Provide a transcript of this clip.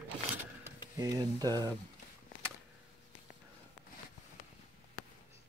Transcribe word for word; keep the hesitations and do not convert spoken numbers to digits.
And uh,